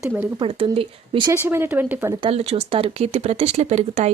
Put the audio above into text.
మెరుగుపడుతుంది. విశేషమైనటువంటి ఫలితాలను చూస్తారు. కీర్తి ప్రతిష్టలు పెరుగుతాయి.